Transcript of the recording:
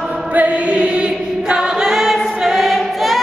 Péyi ka rèspèkté.